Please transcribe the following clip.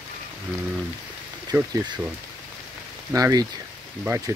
Чорті що. Навіть, бачите,